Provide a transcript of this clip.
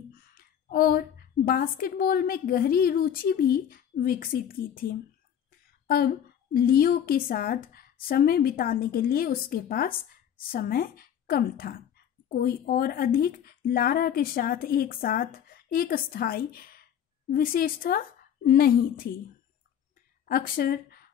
और बास्केटबॉल में गहरी रुचि भी विकसित की थी। अब लियो के साथ समय बिताने के लिए उसके पास समय कम था। कोई और अधिक लारा के साथ एक साथ एक स्थायी विशेषता नहीं थी। अक्सर।